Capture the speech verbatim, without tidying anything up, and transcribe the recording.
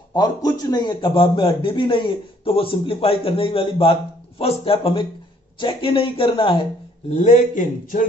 और कुछ नहीं है, कबाब में हड्डी भी नहीं है, तो वो सिंप्लीफाई करने वाली बात फर्स्ट स्टेप हमें चेक ही नहीं करना है। लेकिन।